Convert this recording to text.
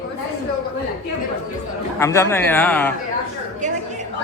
આમ જામ ને, હા.